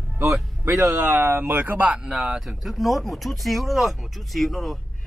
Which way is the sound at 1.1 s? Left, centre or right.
Right.